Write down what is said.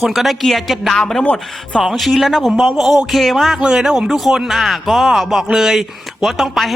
คนก็ได้เกียร์7ดาวมาทั้งหมด 2 ชิ้นแล้วนะผมมองว่าโอเคมากเลยนะผมทุกคนก็บอกเลยว่าต้องไปให้